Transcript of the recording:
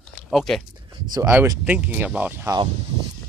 Okay, so I was thinking about how.